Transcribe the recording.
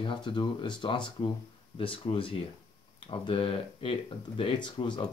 You have to do is to unscrew the screws here, of the eight screws.